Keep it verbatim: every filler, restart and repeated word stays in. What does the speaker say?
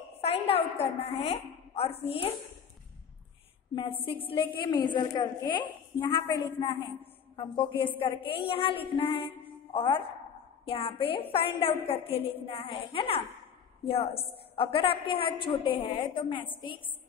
Find out करना है और फिर मैचस्टिक्स लेके मेजर करके यहाँ पे लिखना है। हमको गेस करके यहाँ लिखना है और यहाँ पे फाइंड आउट करके लिखना है, है ना? यस, अगर आपके हाथ छोटे हैं तो मैचस्टिक्स।